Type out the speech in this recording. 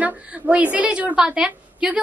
वो इसीलिए जुड़ पाते हैं क्योंकि।